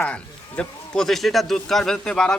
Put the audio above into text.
যে 25 লিটার দুধ কার ভেতরে বাড়াবে।